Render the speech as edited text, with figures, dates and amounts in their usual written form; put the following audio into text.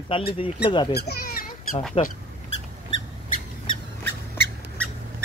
चालली ते इकडे जाते. हा चल.